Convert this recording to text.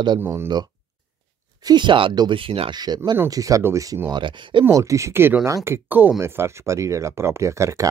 Dal mondo. Si sa dove si nasce, ma non si sa dove si muore, e molti si chiedono anche come far sparire la propria carcassa.